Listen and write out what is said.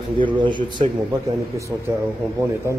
نديرو un jeu de segments برك، يعني البيستون تاعو en bon état.